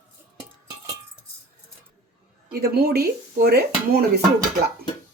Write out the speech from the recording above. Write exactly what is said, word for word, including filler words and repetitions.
இதை மூடி ஒரு மூணு விசில் விட்டுக்கலாம்.